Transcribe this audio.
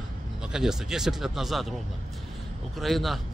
Наконец-то, 10 лет назад ровно, Украина.